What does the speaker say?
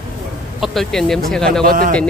어떨 땐 냄새가 나고 어떨 땐.